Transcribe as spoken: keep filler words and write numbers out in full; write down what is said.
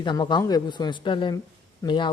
ဒါမကောင်းခဲ့ဘူးဆိုရင် start လည်းမရ။